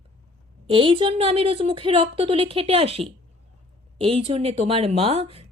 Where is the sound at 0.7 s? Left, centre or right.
Centre.